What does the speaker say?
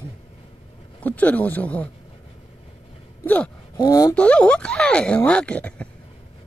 こっちは両城川。じゃあ、本当はよう分からへんわけ。